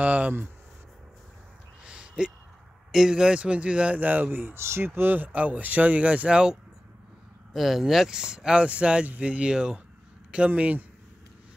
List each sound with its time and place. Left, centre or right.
0.0 s speech: right
1.9 s a sound: centre
2.9 s speech: centre; by 4.6 s right
4.6 s speech: right; by 6.6 s centre
7.5 s speech: centre; by 10.9 s right